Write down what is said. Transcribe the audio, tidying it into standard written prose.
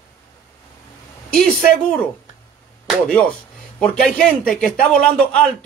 Y seguro. Oh Dios, porque hay gente que está volando alto.